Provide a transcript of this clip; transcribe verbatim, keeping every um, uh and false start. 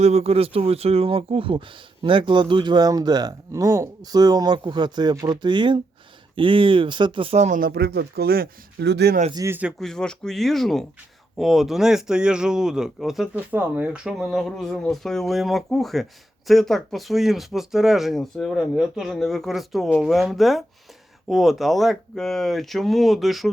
Використовують соєву макуху, не кладуть В М Д. Ну, соєва макуха — це є протеїн. І все те саме, наприклад, коли людина з'їсть якусь важку їжу, от, у неї стає желудок. Оце те саме, якщо ми нагрузимо соєвої макухи, це я так по своїм спостереженням в своє время, я теж не використовував В М Д, от, але е, чому дійшов